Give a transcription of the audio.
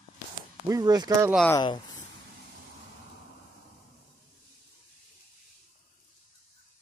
We risk our lives.